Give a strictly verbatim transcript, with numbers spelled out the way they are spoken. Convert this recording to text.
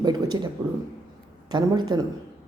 బయటకు వచ్చేటప్పుడు తన మటు తను.